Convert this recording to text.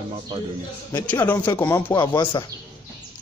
On m'a pas donné. Mais tu as donc fait comment pour avoir ça?